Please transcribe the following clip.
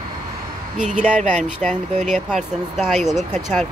Bilgiler vermişler. Hani böyle yaparsanız daha iyi olur, kaçar.